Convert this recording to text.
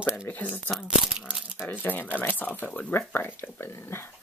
Open because it's on camera. If I was doing it by myself, it would rip right open.